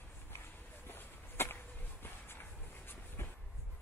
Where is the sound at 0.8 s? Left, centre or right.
Left.